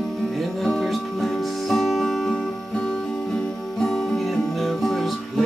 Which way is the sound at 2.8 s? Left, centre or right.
Centre.